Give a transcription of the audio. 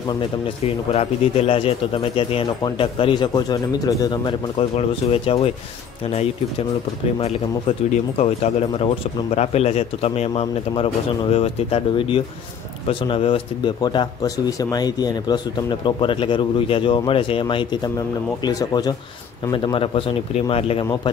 પણ મેં તમને સ્ક્રીન ઉપર આપી દીધેલા છે, તો તમે ત્યાંથી એનો કોન્ટેક્ટ કરી શકો છો. અને મિત્રો, જો તમારે પણ કોઈ પણ વસ્તુ વેચવા હોય અને આ યુટ્યુબ ચેનલ ઉપર ફ્રીમાં એટલે કે મફત વિડીયો મૂકવા હોય તો આગળ અમારા વોટ્સઅપ નંબર આપેલા છે, તો તમે એમાં અમને તમારો પશુનો વ્યવસ્થિત આડો વિડીયો, પશુના વ્યવસ્થિત બે ફોટા, પશુ વિશે માહિતી અને પશુ તમને પ્રોપર એટલે કે રૂબરૂ જ્યાં જોવા મળે છે એ માહિતી તમે અમને મોકલી શકો છો. અમે તમારા પશુની ફ્રીમાં એટલે કે મફત.